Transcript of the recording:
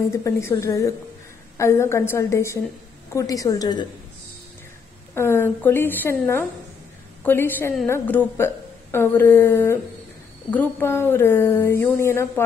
இது பண்ணி சொல்கிறது, அதுதான் கன்சாலிடேஷன், கூட்டி சொல்கிறது. கொலிஷன்னா குரூப்பு, ஒரு குரூப்பாக ஒரு யூனியனாக.